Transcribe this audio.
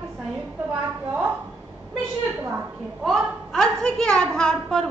संयुक्त वाक्य और मिश्रित वाक्य। और अर्थ के आधार पर।